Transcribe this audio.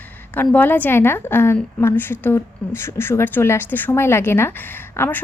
কারণ বলা যায় না, মানুষের তো সুগার চলে আসতে সময় লাগে না। আমার।